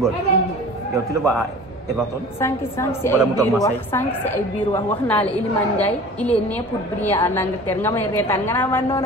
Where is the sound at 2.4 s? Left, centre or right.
Centre.